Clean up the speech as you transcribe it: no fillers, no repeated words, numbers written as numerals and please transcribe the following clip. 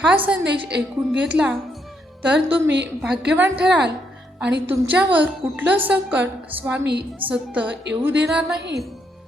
हा संदेश ऐकून घेतला तर तुम्ही भाग्यवान ठराल आणि तुमच्यावर कुठलं संकट स्वामी सत्त येऊ देणार नाहीत.